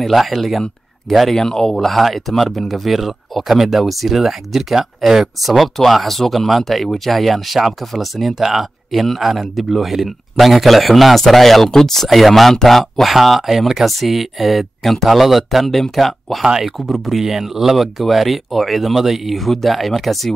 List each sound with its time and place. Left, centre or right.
0.0 s speech: centre
1.3 s speech: centre
1.9 s speech: centre
8.3 s speech: centre
15.1 s speech: centre
15.6 s speech: centre
16.4 s speech: centre
16.7 s speech: centre
17.2 s speech: centre